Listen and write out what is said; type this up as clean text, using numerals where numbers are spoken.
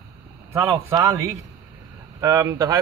Zahn auf Zahn liegt. Das heißt,